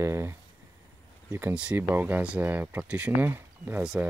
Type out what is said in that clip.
You can see biogas practitioner. That's